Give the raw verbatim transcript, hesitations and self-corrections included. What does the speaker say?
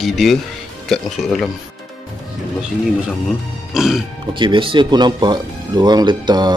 Dia ikat masuk dalam. Sebelah sini pun sama. Okey, biasa aku nampak diorang letak.